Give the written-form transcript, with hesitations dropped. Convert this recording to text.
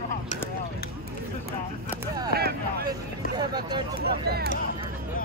Yeah, but.